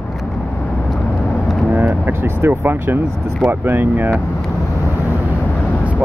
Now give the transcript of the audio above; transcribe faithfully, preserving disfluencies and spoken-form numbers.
Uh, actually still functions despite being uh, despite